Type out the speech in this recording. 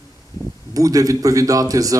Буде відповідати за.